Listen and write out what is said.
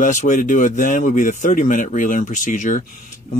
Best way to do it then would be the 30-minute relearn procedure. And